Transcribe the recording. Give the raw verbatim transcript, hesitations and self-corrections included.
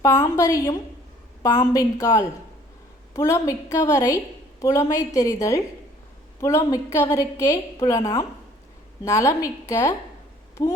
பாம்பறியும் பாம்பின்கால். புலமிக்கவரைப் புலமை தெரிதல் புலமிக்கவர்க்கே புலனாம். நலமிக்க.